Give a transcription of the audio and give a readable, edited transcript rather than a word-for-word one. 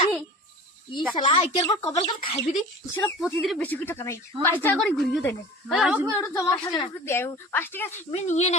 ই শালা এটার পর কপাল কাল খাবি রে। ই শালা প্রতিদিন বেশি করে টাকা নাই, 5 টাকা করে ঘুরিয়ে দেয় না। আমাকে ওটা জমা থাকে না। 5 টাকা আমি নিয়ে।